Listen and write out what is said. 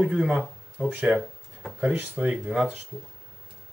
Дюйма. Общее количество их 12 штук.